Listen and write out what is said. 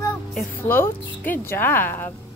It floats? Good job.